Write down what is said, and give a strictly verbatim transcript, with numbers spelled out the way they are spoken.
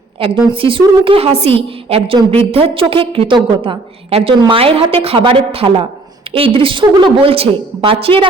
একজন শিশুর মুখে হাসি, একজন বৃদ্ধের চোখে কৃতজ্ঞতা, একজন মায়ের হাতে খাবারের থালা। এই দৃশ্যগুলো বলছে, বাঁচিয়ে।